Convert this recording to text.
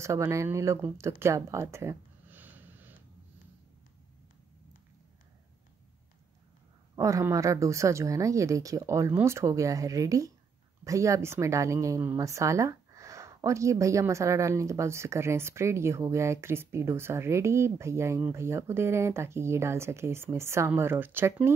डोसा बनाने लगूँ तो क्या बात है। और हमारा डोसा जो है ना, ये देखिए ऑलमोस्ट हो गया है रेडी। भैया अब इसमें डालेंगे मसाला, और ये भैया मसाला डालने के बाद उसे कर रहे हैं स्प्रेड। ये हो गया है क्रिस्पी डोसा रेडी। भैया इन भैया को दे रहे हैं ताकि ये डाल सके इसमें सांभर और चटनी।